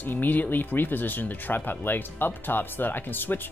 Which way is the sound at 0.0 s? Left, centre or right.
Left.